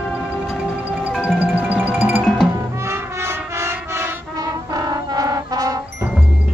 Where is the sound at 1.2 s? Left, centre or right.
Centre.